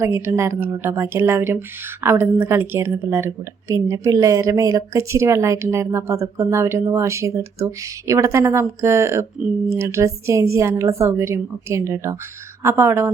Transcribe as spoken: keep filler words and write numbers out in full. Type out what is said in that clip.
ഇറങ്ങിയിട്ടുണ്ടായിരുന്നുള്ളൂ കേട്ടോ. ബാക്കി എല്ലാവരും അവിടെ നിന്ന് കളിക്കായിരുന്നു പിള്ളേരുടെ കൂടെ. പിന്നെ പിള്ളേരുടെ മേലൊക്കെ ഇച്ചിരി വെള്ളമായിട്ടുണ്ടായിരുന്നു. അപ്പോൾ അതൊക്കെ ഒന്ന് അവരൊന്ന് വാഷ് ചെയ്തെടുത്തു. ഇവിടെ തന്നെ നമുക്ക് ഡ്രസ്സ് ചേഞ്ച് ചെയ്യാനുള്ള സൗകര്യം ഒക്കെ ഉണ്ട് കേട്ടോ. അപ്പോൾ അവിടെ.